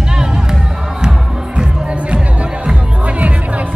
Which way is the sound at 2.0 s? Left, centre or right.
Right.